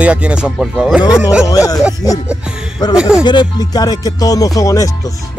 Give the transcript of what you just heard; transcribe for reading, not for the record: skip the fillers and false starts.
Diga quiénes son, por favor. No, no lo voy a decir. Pero lo que te quiero explicar es que todos no son honestos.